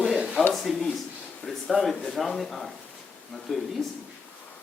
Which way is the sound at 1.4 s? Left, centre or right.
Left.